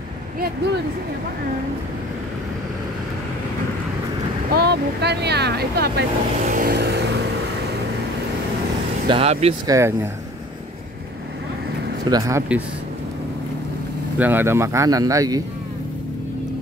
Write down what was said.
Lihat dulu di sini apaan. Oh, bukan ya. Itu apa itu? Udah habis kayaknya. Sudah habis. Udah nggak ada makanan lagi.